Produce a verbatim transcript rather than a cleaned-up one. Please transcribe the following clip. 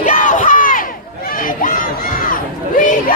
Go high! We go.